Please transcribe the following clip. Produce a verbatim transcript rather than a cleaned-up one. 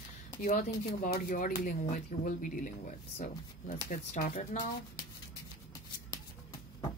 You're thinking about, you're dealing with, you will be dealing with. So let's get started now.